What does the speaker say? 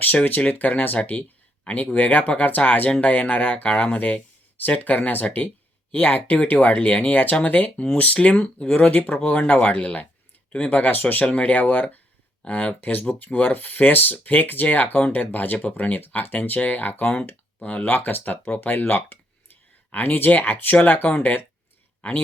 लक्ष विचलित करण्यासाठी आणि एक वेगळ्या प्रकारचा अजेंडा येणाऱ्या काळामध्ये सेट करण्यासाठी ही ॲक्टिव्हिटी वाढली आणि याच्यामध्ये मुस्लिम विरोधी प्रोपोगंडा वाढलेला आहे. तुम्ही बघा, सोशल मीडियावर, फेसबुकवर फेक जे अकाउंट आहेत भाजपप्रणित, त्यांचे अकाउंट लॉक असतात, प्रोफाईल लॉक्ड, आणि जे ॲक्च्युअल अकाउंट आहेत आणि